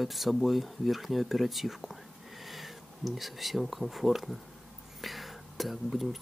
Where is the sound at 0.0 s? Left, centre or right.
Centre.